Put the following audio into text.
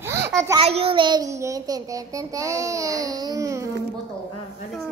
That's how you ready. Yung buto.